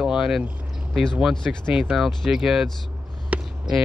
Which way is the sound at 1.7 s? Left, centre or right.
Centre.